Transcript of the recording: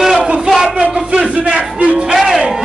Up for Five Milk Fist and X Hey!